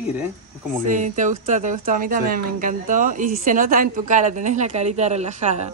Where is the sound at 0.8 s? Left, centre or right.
Right.